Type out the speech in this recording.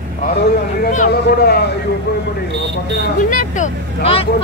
ఆ రోజు అన్ని రకాల కూడా ఇవి ఉపయోగపడేవి. ఒక పక్కన. బుల్లెట్.